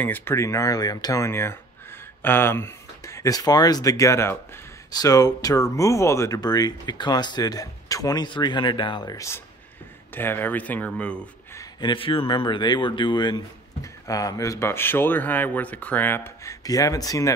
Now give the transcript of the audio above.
It's pretty gnarly, I'm telling you. As far as the gutout, so to remove all the debris, it costed $2,300 to have everything removed. And if you remember, they were doing, it was about shoulder high worth of crap. If you haven't seen that